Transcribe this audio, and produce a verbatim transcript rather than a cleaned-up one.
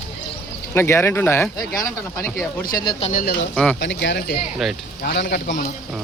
నా గ్యారెంటీ ఉన్నాయా? గ్యారంటీ అన్న, పనికి పొడిచేది లేదు, తన్నేది లేదు. ఆ. పనికి గ్యారంటీ. రైట్. ఏడాని కట్టుకోమను.